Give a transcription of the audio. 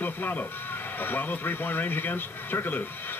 Afflalo. Afflalo three-point range against Turkoglu.